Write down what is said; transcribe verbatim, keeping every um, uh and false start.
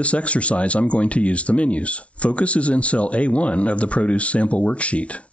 This exercise, I'm going to use the menus. Focus is in cell A one of the Produce Sample Worksheet.